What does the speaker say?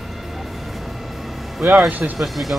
We are actually supposed to be going.